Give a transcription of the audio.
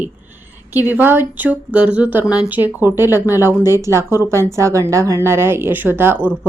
की विवाहोच्छुक गरजू तरुणांचे खोटे लग्न लावून देत लाखो रुपयांचा गंडा घालणाऱ्या यशोदा उर्फ.